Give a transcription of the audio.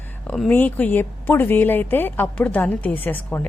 మీకు ఎప్పుడు వీలైతే అప్పుడు దాన్ని తీసేసుకోండి.